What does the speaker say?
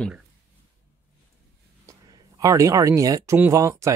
制。2020年，中方在。